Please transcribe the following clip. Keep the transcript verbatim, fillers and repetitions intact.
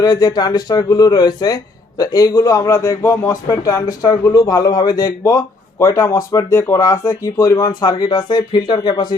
যে ট্রানজিস্টারগুলো রয়েছে, তো এইগুলো আমরা দেখব। মসফেট ট্রানজিস্টারগুলো ভালোভাবে দেখব, কয়টা মসফেট দিয়ে করা আছে, কি পরিমাণ সার্কিট আছে, ফিল্টার ক্যাপাসিটি।